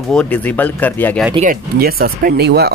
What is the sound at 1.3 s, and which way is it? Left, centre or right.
Speech, right.